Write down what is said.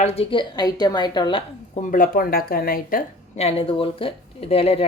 ഐറ്റമായിട്ടുള്ള കുമ്പിളപ്പം ഉണ്ടാക്കാനായിട്ട് ഞാനിതുപോൽക്ക് ഇതേലെ.